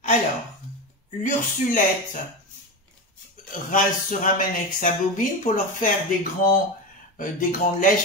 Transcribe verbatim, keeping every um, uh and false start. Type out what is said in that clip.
Alors, l'Ursulette se ramène avec sa bobine pour leur faire des grands, euh, des grandes lèches.